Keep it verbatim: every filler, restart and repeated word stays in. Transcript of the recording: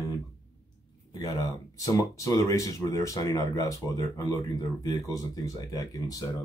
I got um, some some of the racers were there signing autographs while they're unloading their vehicles and things like that, getting set up.